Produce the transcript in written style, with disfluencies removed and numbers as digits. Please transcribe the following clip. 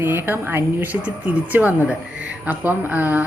സ്നേഹം അന്വേഷിച്ച് തിരിച്ചു വന്നത്. അപ്പം.